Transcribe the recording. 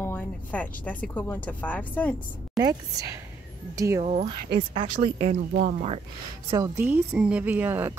On Fetch. That's equivalent to 5 cents. Next deal is actually in Walmart. So these Nivea